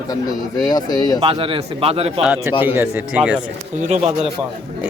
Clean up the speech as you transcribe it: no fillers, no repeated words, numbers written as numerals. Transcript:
দরকার নেই, যে আছে এই আছে। বাজারে আছে, বাজারে পাওয়া আচ্ছা, ঠিক আছে, ঠিক আছে। খুচরো বাজারে পাওয়া যায়।